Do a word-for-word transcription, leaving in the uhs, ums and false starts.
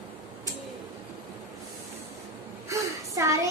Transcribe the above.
सारे।